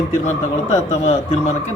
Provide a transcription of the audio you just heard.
ತೀರ್ಮಾನ ತಗೊಳ್ತಾ ತಮ್ಮ ತೀರ್ಮಾನಕ್ಕೆ.